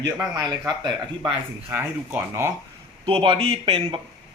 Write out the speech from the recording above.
เยอะมากมายเลยครับ แต่อธิบายสินค้าให้ดูก่อนเนาะตัว body เป็น